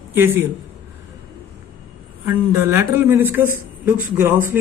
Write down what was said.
ACL. And lateral meniscus looks grossly